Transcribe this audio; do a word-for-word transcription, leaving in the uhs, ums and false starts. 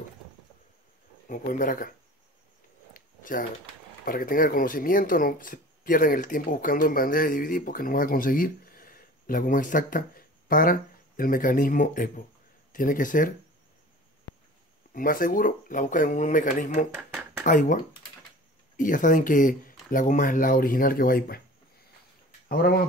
Como pueden ver acá. O sea, para que tengan el conocimiento, no se pierdan el tiempo buscando en bandeja de D V D porque no van a conseguir la goma exacta para el mecanismo E P O. Tiene que ser más seguro, la buscan en un mecanismo Aiwa y ya saben que la goma es la original que va ahí, pues. Ahora vamos a